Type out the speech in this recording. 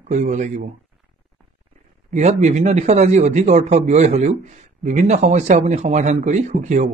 কৰিব লাগিব। গৃহত বিভিন্ন দিশত আজি অধিক অৰ্থ ব্যয় হ'লেও বিভিন্ন সমস্যা আপুনি সমাধান কৰি সুখী হ'ব।